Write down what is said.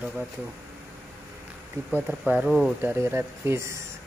Wabarakatuh. Tipe terbaru dari Redfish.